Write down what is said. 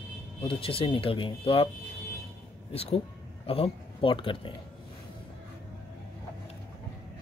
बहुत अच्छे से निकल गई हैं। तो आप इसको अब हम पॉट करते हैं।